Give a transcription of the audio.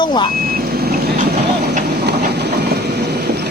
ลงวะ